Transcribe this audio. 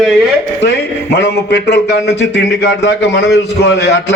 మనము petrol card నుంచి తిండి కార్డు దాకా మనమే చూసుకోవాలి. అట్లా.